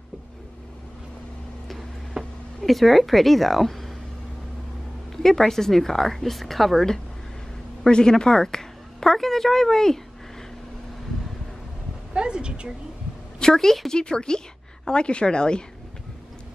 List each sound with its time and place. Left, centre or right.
2.2 s a sound: centre
2.6 s a woman's voice: centre
5.1 s speech: centre
7.8 s a woman's voice: centre
12.1 s a woman's voice: right
13.4 s a woman's voice: centre
13.9 s a woman's voice: left